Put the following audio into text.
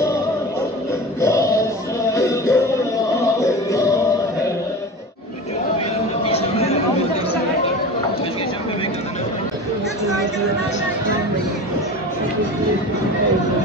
Lütfen görmezden gelmeyin.